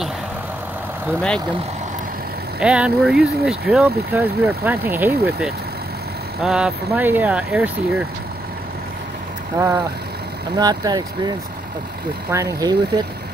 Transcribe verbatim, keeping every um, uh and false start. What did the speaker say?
To the Magnum. And we're using this drill because we are planting hay with it. Uh, for my uh, air seeder, uh, I'm not that experienced with planting hay with it.